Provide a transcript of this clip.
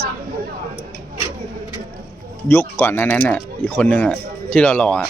ยุคก่อนหน้านั้นอ่ะ อีกคนนึงอ่ะ ที่หล่อๆอ่ะ